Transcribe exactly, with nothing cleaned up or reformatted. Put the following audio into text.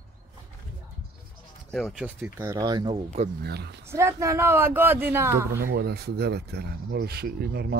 Evo, čestitaj Raj novu godinu, Jaran. Sretna nova godina! Dobro, ne mora se derati, Jaran. Moraš i normalno.